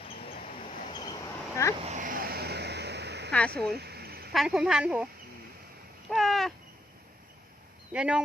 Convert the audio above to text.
ฮะ 50 พันคูณพันผู้ ว้า ยายนง